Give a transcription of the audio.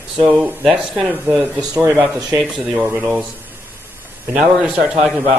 So that's kind of the story about the shapes of the orbitals. And now we're going to start talking about